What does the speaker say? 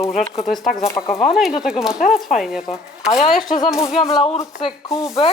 Łóżeczko to jest tak zapakowane i do tego materac, fajnie to. A ja jeszcze zamówiłam Laurce kubek.